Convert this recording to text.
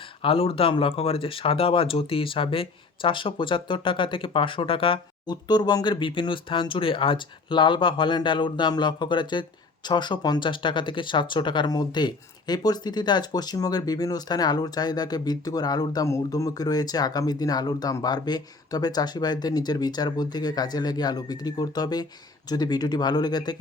আলুর দাম লক্ষ্য করা যায় সাদা বা জ্যোতি হিসাবে 475 টাকা থেকে 500 টাকা। উত্তরবঙ্গের বিভিন্ন স্থান জুড়ে আজ লাল বা হল্যান্ড আলুর দাম লক্ষ্য করা যাচ্ছে 650 টাকা থেকে 700 টাকার মধ্যে। এই পরিস্থিতিতে আজ পশ্চিমবঙ্গের বিভিন্ন স্থানে আলুর চাহিদাকে বৃদ্ধি করে আলুর দাম ঊর্ধ্বমুখী রয়েছে। আগামী দিনে আলুর দাম বাড়বে, তবে চাষি ভাইদের নিজের বিচার বুদ্ধিকে কাজে লাগিয়ে আলু বিক্রি করতে হবে। যদি ভিডিওটি ভালো লেগে থাকে।